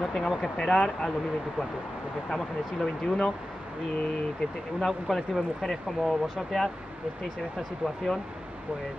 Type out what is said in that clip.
No tengamos que esperar al 2024, porque estamos en el siglo XXI y que un colectivo de mujeres como vosotras estéis en esta situación, pues.